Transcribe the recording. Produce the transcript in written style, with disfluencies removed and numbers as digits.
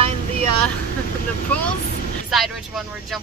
Find the pools, decide which one we're jumping.